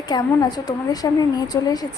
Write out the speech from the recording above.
কেমন আছো? তোমাদের সামনে নিয়ে চলে এসেছি।